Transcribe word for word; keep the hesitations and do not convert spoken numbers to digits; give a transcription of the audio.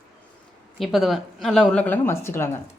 இப்போ இதை நல்லா உருளைக்கிழங்கு மசிச்சுக்கலாங்க.